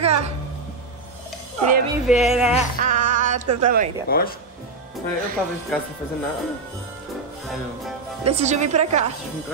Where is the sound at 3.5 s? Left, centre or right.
Right.